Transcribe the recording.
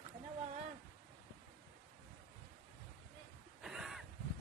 Tanawa ha.